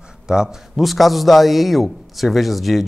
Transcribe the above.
Tá? Nos casos da ale, cervejas de